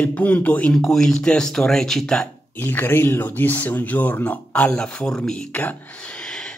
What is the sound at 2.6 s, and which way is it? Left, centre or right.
Speech, left.